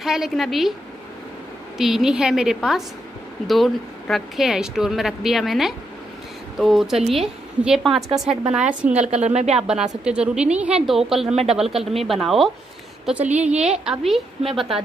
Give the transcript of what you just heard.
है, लेकिन अभी 3 ही है मेरे पास, 2 रखे हैं स्टोर में रख दिया मैंने। तो चलिए ये 5 का सेट बनाया, सिंगल कलर में भी आप बना सकते हो, ज़रूरी नहीं है 2 कलर में, डबल कलर में बनाओ। तो चलिए ये अभी मैं बता।